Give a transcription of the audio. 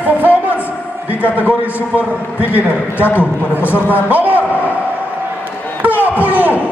Performance di kategori Super Beginner jatuh pada peserta nomor 20.